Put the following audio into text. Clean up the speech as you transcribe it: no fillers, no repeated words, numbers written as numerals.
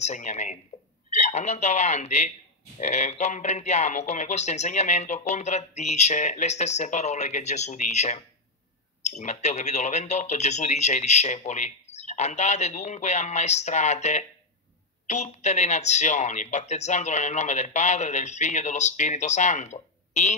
Insegnamento. Andando avanti, comprendiamo come questo insegnamento contraddice le stesse parole che Gesù dice. In Matteo capitolo 28 Gesù dice ai discepoli: andate dunque e ammaestrate tutte le nazioni, battezzandole nel nome del Padre, del Figlio e dello Spirito Santo,